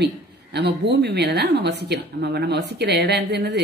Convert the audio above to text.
நம்ம பூமி மேலதான் நம்ம வசிக்கிறோம். நம்ம வசிக்கிற இடம் வந்து என்னது?